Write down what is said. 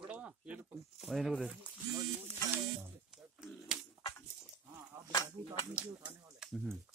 इनको दे।